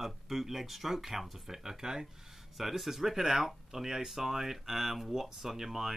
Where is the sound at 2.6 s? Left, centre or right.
Centre.